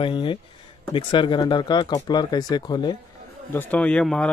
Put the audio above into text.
रही है mixer grinder का कपलर कैसे खोले। दोस्तों ये।